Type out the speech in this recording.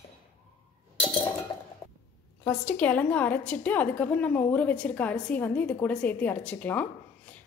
First கிழங்கு அரைச்சிட்டு அதுக்கப்புறம் நம்ம ஊற வச்சுருக்க அரிசி வந்து இது கூட சேர்த்து அரைச்சிக்கலாம்.